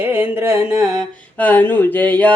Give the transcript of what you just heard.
ಅನುಜಯ.